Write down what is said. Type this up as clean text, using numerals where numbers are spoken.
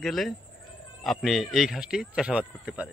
গেলে আপনি এই ঘাসটি চাষাবাদ করতে পারেন।